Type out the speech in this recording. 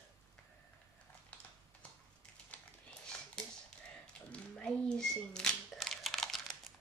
This is amazing.